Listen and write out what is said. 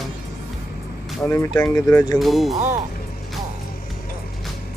ᱩᱱᱤ ᱢᱤᱫᱴᱟᱝ ᱜᱤᱫᱽᱨᱟᱹ ᱡᱷᱟᱹᱝᱲᱩ᱾